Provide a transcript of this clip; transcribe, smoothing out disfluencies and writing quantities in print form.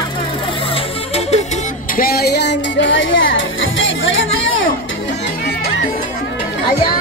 Goyang, goyang. Asik, goyang ayo. Ayo.